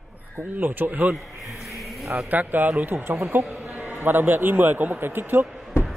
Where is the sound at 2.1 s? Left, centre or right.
Right.